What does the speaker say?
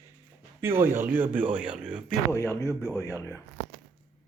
Bir o yalıyor, bir o yalıyor, bir o yalıyor, bir o yalıyor.